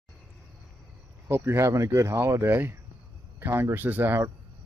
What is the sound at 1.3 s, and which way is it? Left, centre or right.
Speech, right.